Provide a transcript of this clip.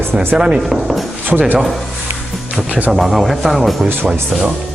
쓰는 세라믹 소재죠. 이렇게 해서 마감을 했다는 걸 보실 수가 있어요.